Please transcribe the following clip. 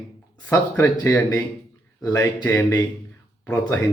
Subscribe చేయండి, like చేయండి, ప్రోత్సహించండి.